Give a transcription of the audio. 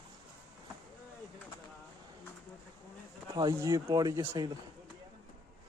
भाई ये पौड़ी के सही।